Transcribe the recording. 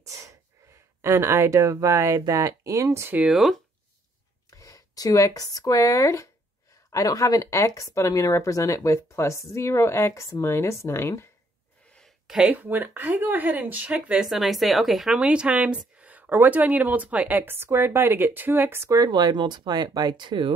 And I divide that into 2x squared. I don't have an x, but I'm going to represent it with plus 0x minus 9. Okay, when I go ahead and check this and I say, okay, how many times, or what do I need to multiply x squared by to get 2x squared? Well, I'd multiply it by 2.